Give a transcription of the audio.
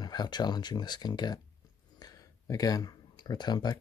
Of how challenging this can get. Again, return back.